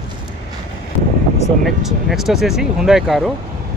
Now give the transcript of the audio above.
So next వచ్చేసి Hyundai car.